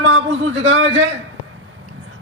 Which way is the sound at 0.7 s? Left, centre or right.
Right.